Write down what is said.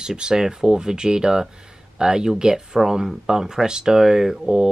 Super Saiyan 4 Vegeta you'll get from Banpresto or